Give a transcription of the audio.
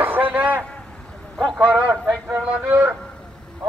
Sene bu karar tekrarlanıyor.